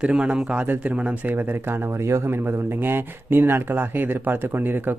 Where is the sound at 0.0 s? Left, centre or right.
Centre.